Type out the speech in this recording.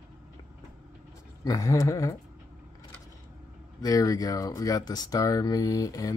There we go. We got the Starmie and